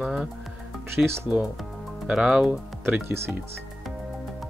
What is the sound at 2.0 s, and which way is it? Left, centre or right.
Speech, centre.